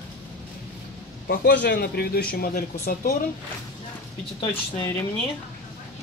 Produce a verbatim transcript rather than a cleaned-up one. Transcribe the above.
Похожая на предыдущую модельку Сатурн. Пятиточечные ремни.